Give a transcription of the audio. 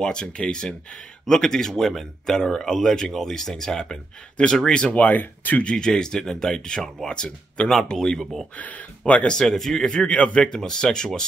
Watson case, and look at these women that are alleging all these things happen. There's a reason why two GJs didn't indict Deshaun Watson. They're not believable. Like I said, if you're a victim of sexual